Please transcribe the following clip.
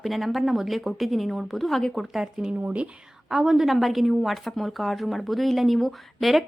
ನಂಬರ್ನ ಮೊದಲೇ ಕೊಟ್ಟಿದ್ದೀನಿ, ನೋಡ್ಬೋದು. ಹಾಗೆ ಕೊಡ್ತಾ ಇರ್ತೀನಿ ನೋಡಿ. ಆ ಒಂದು ನಂಬರ್ಗೆ ನೀವು ವಾಟ್ಸಪ್ ಮೂಲಕ ಆರ್ಡ್ರ್ ಮಾಡ್ಬೋದು, ಇಲ್ಲ ನೀವು ಡೈರೆಕ್ಟ್.